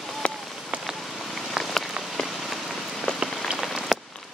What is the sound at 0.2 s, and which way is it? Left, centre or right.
Rain on surface, left.